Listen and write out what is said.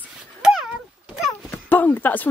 Bong! That's from